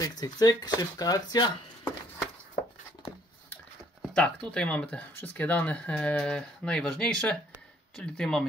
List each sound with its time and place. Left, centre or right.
0.0 s speech: left
4.1 s speech: centre